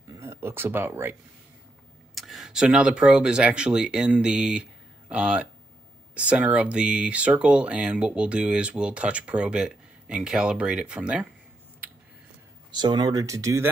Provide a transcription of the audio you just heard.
That looks about right. So now the probe is actually in the center of the circle, and what we'll do is we'll touch probe it and calibrate it from there. So in order to do that,